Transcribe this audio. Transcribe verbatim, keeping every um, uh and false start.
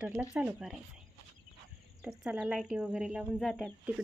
चालू करायचं आहे. तर चला, लाईटी वगैरे लावून जात्यात तिकडे.